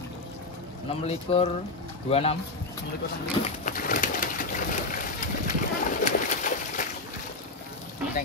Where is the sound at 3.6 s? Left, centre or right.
Left.